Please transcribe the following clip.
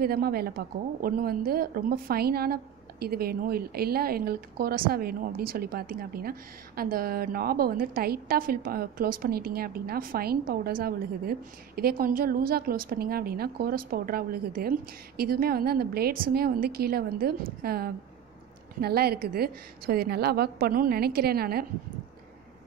விதமாக வேலை பார்க்கும். ஒன்று வந்து ரொம்ப ஃபைனான இது வேணும், இல்லை எங்களுக்கு கோரஸாக வேணும் அப்படின்னு சொல்லி பார்த்தீங்க அப்படின்னா அந்த நாபை வந்து டைட்டாக க்ளோஸ் பண்ணிட்டீங்க அப்படின்னா ஃபைன் பவுடர்ஸாக விழுகுது. இதே கொஞ்சம் லூஸாக க்ளோஸ் பண்ணிங்க அப்படின்னா கோரஸ் பவுடராக விழுகுது. இதுவுமே வந்து அந்த பிளேட்ஸுமே வந்து கீழே வந்து நல்லா இருக்குது. ஸோ இது நல்லா ஒர்க் பண்ணும்னு நினைக்கிறேன் நான்.